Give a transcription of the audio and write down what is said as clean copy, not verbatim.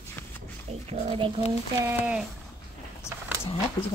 이거 내 공책. 자, 보지.